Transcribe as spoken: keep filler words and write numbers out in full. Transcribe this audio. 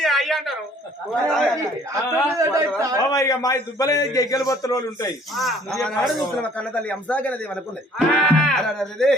అయ్యా అంటారు. ఓ ఇక మా దుబ్బలైన గెగ్గెలు బొత్తలు వాళ్ళు ఉంటాయి. ఆనాడు చూసిన కన్న తల్లి హంసాగనదేవి అనుకున్నది. అరే, అరే, అరే.